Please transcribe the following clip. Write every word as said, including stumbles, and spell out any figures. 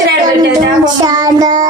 Channel.